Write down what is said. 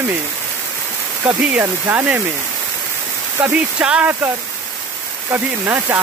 में, कभी अनजाने में, कभी चाह कर, कभी न चाह।